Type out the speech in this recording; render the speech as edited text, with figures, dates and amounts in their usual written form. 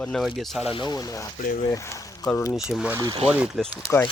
વાગે 9:30 અને આપણે હવે કરવાની છે માંડવી ફોરી એટલે સુકાય.